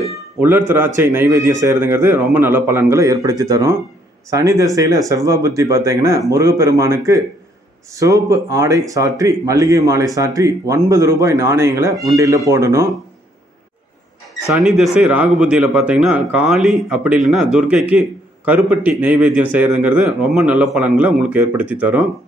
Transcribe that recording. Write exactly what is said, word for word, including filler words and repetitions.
உலர் திராட்சை நைவேத்தியம் செய்கிறதுங்கிறது ரொம்ப நல்ல பலன்களை ஏற்படுத்தி தரும். சனி திசையில் செவ்வாய் புத்தி பார்த்தீங்கன்னா முருகப்பெருமானுக்கு சோப்பு ஆடை சாற்றி மல்லிகை மாலை சாற்றி ஒன்பது ரூபாய் நாணயங்களை உண்டியில் போடணும். சனி திசை ராகு புத்தியில் பார்த்தீங்கன்னா காளி அப்படி இல்லைன்னா துர்க்கைக்கு கருப்பட்டி நைவேத்தியம் செய்கிறதுங்கிறது ரொம்ப நல்ல பலன்களை உங்களுக்கு ஏற்படுத்தி தரும்.